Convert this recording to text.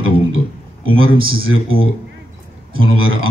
Bulundu. Umarım sizi o konuları.